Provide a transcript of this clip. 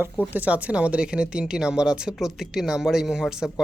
করতে চাচ্ছেন, আমাদের এখানে তিনটি নাম্বার আছে, প্রত্যেকটি নাম্বারে ইমো হোয়াটসঅ্যাপ।